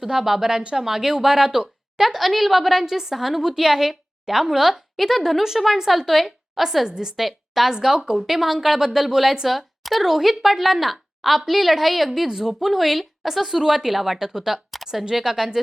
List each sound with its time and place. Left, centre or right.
0.1 s a woman's voice: centre
2.8 s a woman's voice: centre
6.8 s a woman's voice: right
7.2 s a woman's voice: centre
7.7 s a woman's voice: centre
8.3 s a woman's voice: centre
12.3 s a woman's voice: centre
12.5 s a woman's voice: centre